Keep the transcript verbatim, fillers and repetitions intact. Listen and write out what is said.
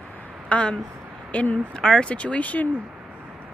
Um, in our situation,